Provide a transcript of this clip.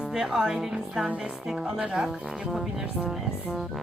Siz de ailenizden destek alarak yapabilirsiniz.